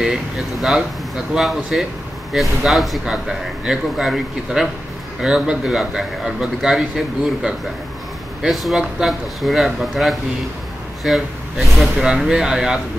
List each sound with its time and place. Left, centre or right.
0.0 s a man's voice: centre